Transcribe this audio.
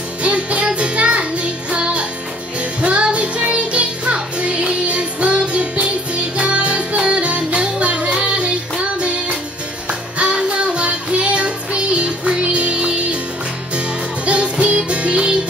And fancy dining cars. They're probably drinking coffee and smoking big cigars. But I know I had it coming. I know I can't be free. Those people keep